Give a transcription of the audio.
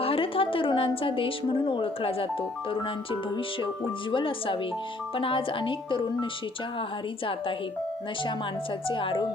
भारत हा तरुणांचा देश म्हणून ओळखला जातो. तरुणांचे भविष्य उज्ज्वल असावे, पण आज अनेक तरुण नशेच्या आहारी जात आहेत. नशा माणसाचे आरोग्य.